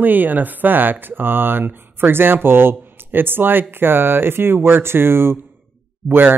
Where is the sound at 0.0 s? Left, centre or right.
Right.